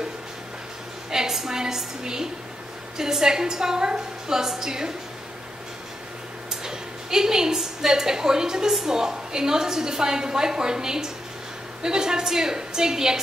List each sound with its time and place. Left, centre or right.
1.1 s a woman's voice: centre
6.6 s a woman's voice: centre